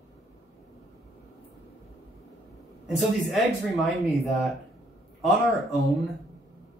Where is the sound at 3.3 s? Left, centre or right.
Centre.